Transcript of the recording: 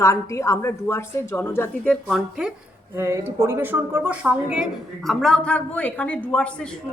গানটি আমরা ডুয়ার্সের জনজাতিদের কণ্ঠে এটি পরিবেশন করব। সঙ্গে আমরাও থাকবো। এখানে ডুয়ার্সের।